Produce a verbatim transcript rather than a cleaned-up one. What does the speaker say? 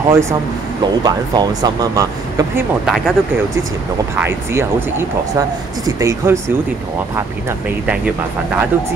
開心，老闆放心啊嘛。咁希望大家都繼續支持唔同個牌子啊，好似 Epos 啦，支持地區小店同我拍片啊，未訂閱麻煩大家都支。